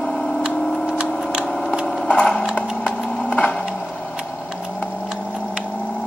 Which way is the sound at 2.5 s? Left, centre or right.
Left.